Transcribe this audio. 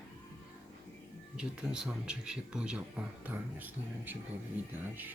Gdzie ten samczyk się podział? O, tam jest. Nie wiem, czy go widać.